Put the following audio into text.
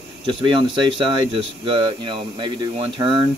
Just to be on the safe side, just you know, maybe do one turn.